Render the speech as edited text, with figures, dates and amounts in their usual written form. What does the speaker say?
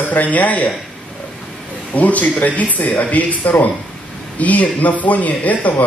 Сохраняя лучшие традиции обеих сторон. И на фоне этого.